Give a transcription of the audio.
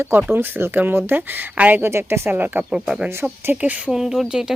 Cotton সিল্কের মধ্যে 2.5 গজ একটা সালোয়ার কাপড় পাবেন। সব থেকে সুন্দর যেটা।